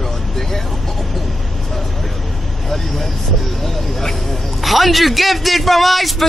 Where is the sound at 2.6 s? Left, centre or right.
Centre.